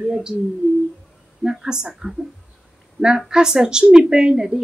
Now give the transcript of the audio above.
Yɛ dinn na kasa ka ho. Na kasa tumi bɛn na ɛde.